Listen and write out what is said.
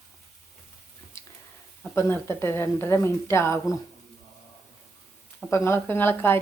അപ്പം നിർത്തട്ടെ, 2.5 മിനിറ്റ് ആകണു. അപ്പം നിങ്ങളൊക്കെ നിങ്ങളെ കാര്യം.